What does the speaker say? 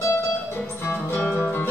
(no speech)